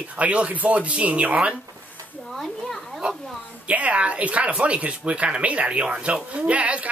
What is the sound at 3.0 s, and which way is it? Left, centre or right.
Speech, centre.